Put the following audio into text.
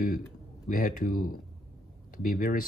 We have to be very